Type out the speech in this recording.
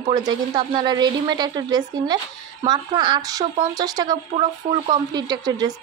পড়ে যায়। কিন্তু আপনারা রেডিমেড একটা ড্রেস কিনলে মাত্র 850 টাকা পুরো ফুল কমপ্লিট একটা ড্রেস।